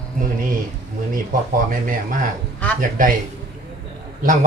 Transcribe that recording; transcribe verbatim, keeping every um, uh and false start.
มือนี้มือนี้พ่อพ่อแม่แม่มาก ครับ อยากได้ ราง